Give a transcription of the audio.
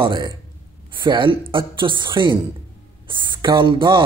فعل التسخين. Scaldare.